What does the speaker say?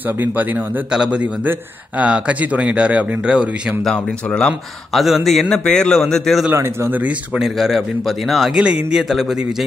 அப்படின்னு பார்த்தீங்கன்னா வந்து தளபதி வந்து கட்சி தொடங்கிட்டாரு அப்படின்ற ஒரு விஷயம் தான் அப்படின்னு சொல்லலாம். அது வந்து என்ன பெயரில் வந்து தேர்தல் ஆணையத்தில் வந்து ரிஜிஸ்டர் பண்ணியிருக்காரு அப்படின்னு பார்த்தீங்கன்னா அகில இந்திய தளபதி விஜய்.